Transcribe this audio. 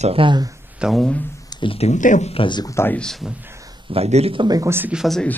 Tá. Então, ele tem um tempo para executar isso, né? Vai dele também conseguir fazer isso.